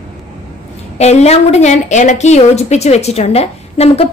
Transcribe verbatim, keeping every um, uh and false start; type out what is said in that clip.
എല്ലാം കൂടി ഞാൻ ഇളക്കി യോജിപ്പിച്ച് വെച്ചിട്ടുണ്ട്. നമുക്ക്.